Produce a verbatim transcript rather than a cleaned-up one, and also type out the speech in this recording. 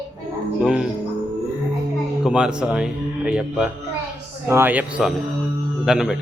ఉమ్. కుమారస్వామి, అయ్యప్ప, ఆ, అయ్యప్ప స్వామి దండం పెట్టు.